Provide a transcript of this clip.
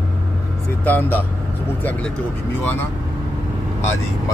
Setanda. Soki oti Angleterre, obimi wana ali.